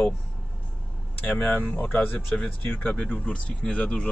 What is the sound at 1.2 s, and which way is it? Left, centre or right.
Speech, left.